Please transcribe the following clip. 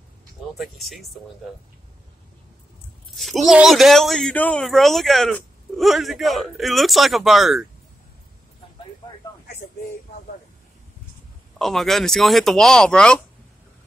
I don't think he sees the window. Whoa, Dad, what are you doing, bro? Look at him. Where's he going? It looks like a bird. That's a big motherfucker. Oh my goodness, he's gonna hit the wall, bro.